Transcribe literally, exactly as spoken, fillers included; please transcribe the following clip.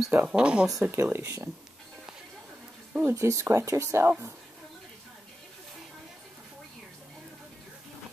Got horrible circulation. Ooh, did you scratch yourself?